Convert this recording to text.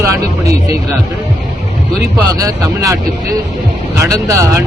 ஆண்டு இப்படி செய்கிறார்கள். குறிப்பாக தமிழ்நாட்டுக்கு கடந்த